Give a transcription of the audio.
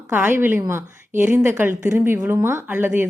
காய் விழுமா? எரிந்த கல் திரும்பி விழுமா அல்லது?